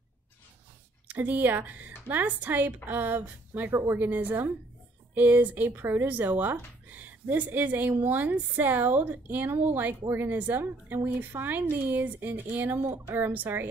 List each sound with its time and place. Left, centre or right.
1.0 s speech: right